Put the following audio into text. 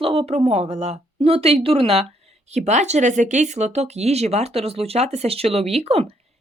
Слово промовила: "Ну ти й дурна. Хіба через якийсь лоток їжі варто розлучатися з чоловіком?"